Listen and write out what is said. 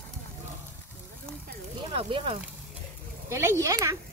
Biết rồi, biết rồi. Chị lấy dĩa nè.